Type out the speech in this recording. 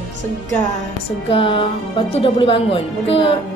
Segar. Segar. Lepas tu dah boleh bangun ke? Boleh Bangun.